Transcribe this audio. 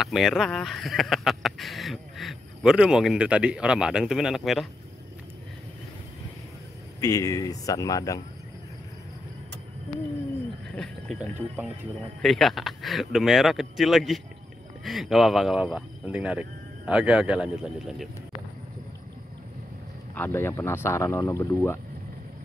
Merah. Baru udah ngomongin dari tadi orang madang tuh men anak merah. Pisan madang. Ikan cupang kecil banget. Iya, udah merah kecil lagi. Gak apa-apa, gak apa-apa. Penting narik. Oke, lanjut, lanjut, lanjut. Ada yang penasaran ono berdua.